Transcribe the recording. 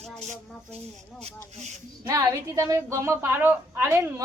ના, હવેથી તમે ગામમાં પારો આલે ને.